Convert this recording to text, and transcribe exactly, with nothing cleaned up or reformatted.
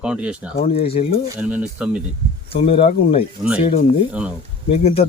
Count చేసిన. Count చేసిళ్ళు. ఎనిమిది నుంచి తొమ్మిది. తొమ్మిది రాకు ఉన్నాయి. సీడ్ ఉంది. అవును. మీకు ఇంత.